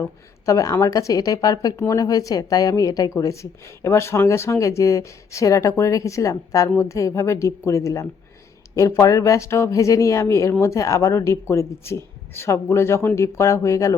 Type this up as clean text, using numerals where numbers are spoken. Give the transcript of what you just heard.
তবে আমার কাছে এটাই পারফেক্ট মনে হয়েছে, তাই আমি এটাই করেছি। এবার সঙ্গে সঙ্গে যে সেরাটা করে রেখেছিলাম তার মধ্যে এভাবে ডিপ করে দিলাম। এর পরের ব্যাচটাও ভেজে নিয়ে আমি এর মধ্যে আবারও ডিপ করে দিচ্ছি। সবগুলো যখন ডিপ করা হয়ে গেল।